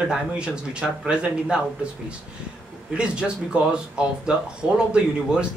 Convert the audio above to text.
Dimensions which are present in the outer space. It is just because of the whole of the universe.